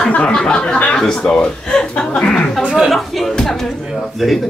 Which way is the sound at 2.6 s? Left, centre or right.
Centre.